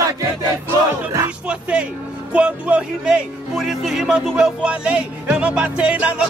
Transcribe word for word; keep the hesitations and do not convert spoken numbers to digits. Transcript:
Quem tem flow. Eu me esforcei quando eu rimei, por isso rimando eu vou além. Eu não passei na nota.